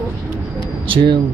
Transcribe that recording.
Чел.